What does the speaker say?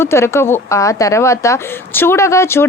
దొరకవు. ఆ తర్వాత చూడగా.